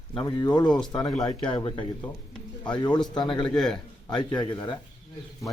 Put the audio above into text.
ನಮಗೆ 7 ಸ್ಥಾನಗಳು ಆಯ್ಕೆ ಆಗಬೇಕಾಗಿತ್ತು. ಆ 7 ಸ್ಥಾನಗಳಿಗೆ ಆಯ್ಕೆಯಾಗಿದ್ದಾರೆ.